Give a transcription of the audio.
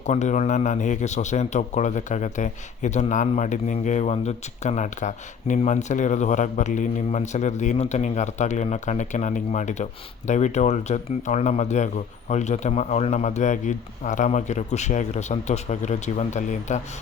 ಒಪ್ಕೊಂಡಿರೋಳನ್ನ ನಾನು ಹೇಗೆ ಸೊಸೆ ಅಂತ ಒಪ್ಕೊಳ್ಳೋದಕ್ಕಾಗತ್ತೆ? ಇದು ನಾನು ಮಾಡಿದ ನಿನಗೆ ಒಂದು ಚಿಕ್ಕ ನಾಟಕ. ನಿನ್ನ ಮನಸ್ಸಲ್ಲಿರೋದು ಹೊರಗೆ ಬರಲಿ, ನಿನ್ನ ಮನಸ್ಸಲ್ಲಿರೋದು ಏನು ಅಂತ ನಿಂಗೆ ಅರ್ಥ ಆಗಲಿ ಅನ್ನೋ ಕಾರಣಕ್ಕೆ ನಾನು ಹಿಂಗೆ ಮಾಡಿದ್ದು. ದಯವಿಟ್ಟು ಅವಳನ್ನ ಮದುವೆ ಆಗು, ಅವಳ ಜೊತೆ ಅವಳನ್ನ ಮದುವೆ ಆಗಿ ಆರಾಮಾಗಿರು, ಖುಷಿಯಾಗಿರು, ಸಂತೋಷವಾಗಿರು ಜೀವನದಲ್ಲಿ ಅಂತ.